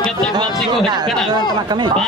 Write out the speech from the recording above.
कब तक वापसी को ᱦᱤᱡᱩᱜ ᱠᱟᱱᱟ? ᱠᱟᱹᱢᱤ?